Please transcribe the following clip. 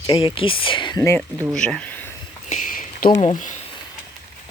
А якісь не дуже. Тому.